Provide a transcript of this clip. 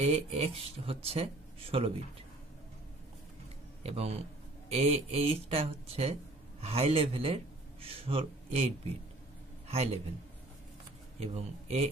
AX হচ্ছে 16 bit এবং AHটা হচ্ছে হাই লেভেলের 8 bit high level এবং।